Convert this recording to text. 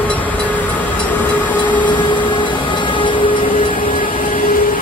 (no speech)